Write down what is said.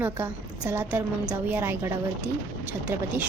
नका. चला तर मग जाऊया रायगडावरती छत्रपती.